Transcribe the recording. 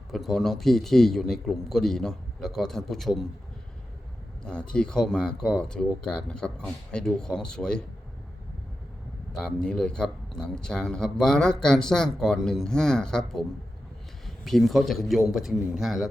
เพื่อนพ้องน้องพี่ที่อยู่ในกลุ่มก็ดีเนาะแล้วก็ท่านผู้ชม ที่เข้ามาก็ถือโอกาสนะครับ เอาให้ดูของสวย ตามนี้เลยครับ หนังช้างนะครับ วาระการสร้างก่อน 15 ครับผม พิมพ์เขาจะโยงไปถึง 15 แล้ว